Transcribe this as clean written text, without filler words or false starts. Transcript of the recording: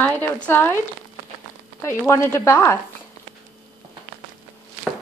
Outside? Thought you wanted a bath.